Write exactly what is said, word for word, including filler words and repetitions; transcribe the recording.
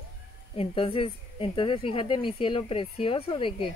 Entonces, entonces fíjate, mi cielo precioso, de que